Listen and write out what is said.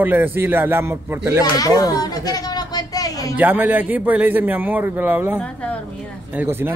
Le decís, le hablamos por teléfono y todo. No, no quiere que me lo cuente ella. Llámele aquí, pues, y le dice mi amor y bla, bla, bla. No, está dormida. En el cocinando.